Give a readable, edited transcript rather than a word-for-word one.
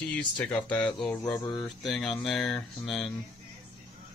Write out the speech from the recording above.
Take off that little rubber thing on there, and then